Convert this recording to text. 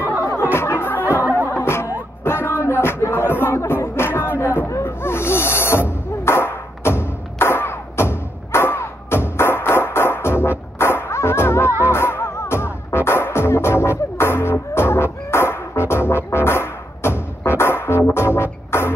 Right on up, we're gonna funk you right on up.